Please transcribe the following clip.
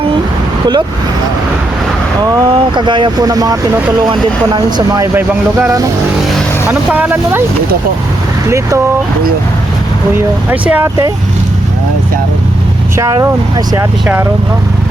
Kulot? Oh, kagaya po ng mga tinutulungan din po namin sa mga iba-ibang lugar, ano? Anong pangalan mo, Nay? Dito po. Lito Buyo. Uyo. Ay, si ate. Ay, Sharon. Sharon. Ay, si ate Sharon, no?